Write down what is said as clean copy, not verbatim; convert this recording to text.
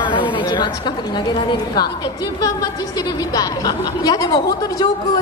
誰が一番近くに投げられるか。なんか順番待ちしてるみたい。いやでも本当に上空は。